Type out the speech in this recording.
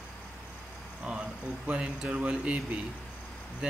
On open interval AB.